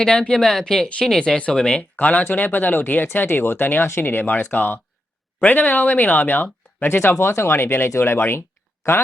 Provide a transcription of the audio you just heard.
တန်းပြစ်မှတ်အဖြစ်ရှိနေစေဆိုပေမဲ့ဂါနာချိုနဲ့ပတ်သက်လို့ဒီအချက်တွေကိုတန်တရားရှိနေတဲ့မာရက်စကာပရိသတ်များအားလုံးပဲမင်္ဂလာပါဗျာ။မန်ချက်စတာဖောဆန်ကနေပြန်လည်ကြိုလိုက်ပါရင်။ဂါနာ